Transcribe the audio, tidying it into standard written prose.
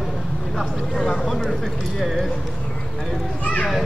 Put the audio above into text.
It lasted for about 150 years, and it was.